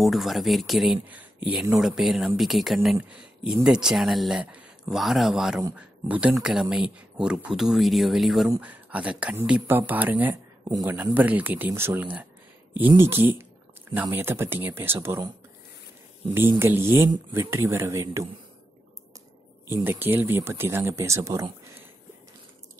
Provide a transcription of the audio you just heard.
வரவேற்கிறேன். என்னோட பேர் நம்பிக்கை கண்ணன். இந்த சேனலில் வார வாரம் புதன்கிழமை ஒரு புது வீடியோ வெளிவரும். அதை கண்டிப்பாக பாருங்கள், உங்கள் நண்பர்கள்கிட்டையும் சொல்லுங்கள். இன்னைக்கு நாம் எதை பற்றிங்க பேச போகிறோம்? நீங்கள் ஏன் வெற்றி பெற வேண்டும்? இந்த கேள்வியை பற்றி தாங்க பேச போகிறோம்.